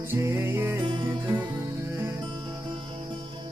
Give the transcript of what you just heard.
Jeye.